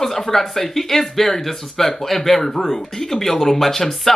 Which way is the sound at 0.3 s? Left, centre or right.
Centre.